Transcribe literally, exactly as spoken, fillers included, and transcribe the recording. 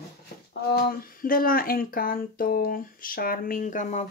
De la Encanto, Charming am avut.